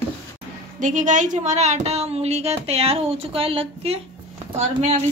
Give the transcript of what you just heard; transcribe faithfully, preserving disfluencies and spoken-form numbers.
देखिए गाइस, हमारा आटा मूली का तैयार हो चुका है लग के, और मैं अभी।